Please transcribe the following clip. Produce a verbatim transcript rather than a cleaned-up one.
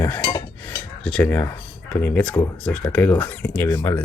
Życzenia po niemiecku, coś takiego, nie wiem, ale.